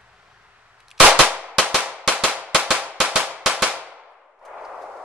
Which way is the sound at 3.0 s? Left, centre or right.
Right.